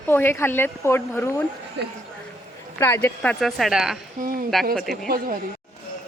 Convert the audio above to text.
पोहे खाल्लेत पोट भरून. प्राजक्ताचा सडा दाखवते मी. खूपच भारी.